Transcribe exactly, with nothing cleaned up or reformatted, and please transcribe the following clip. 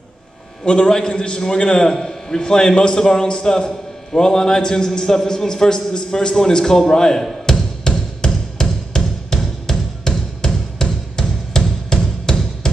We're The Right Condition. We're gonna be playing most of our own stuff. We're all on iTunes and stuff. This one's first. This first one is called Riot.